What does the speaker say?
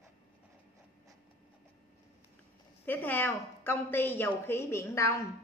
Tiếp theo, công ty dầu khí Biển Đông.